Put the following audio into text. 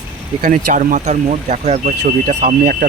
এখানে চার মাথার মোড়, দেখো একবার ছবিটা। সামনে একটা।